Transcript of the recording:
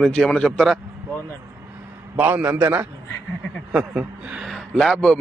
గురించి ఏమైనా చెప్తారా? బాగుందండి. బాగుంది అంతేనా? ల్యాబ్.